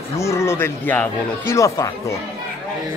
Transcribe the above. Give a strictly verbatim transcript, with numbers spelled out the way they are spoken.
L'urlo del diavolo, chi lo ha fatto?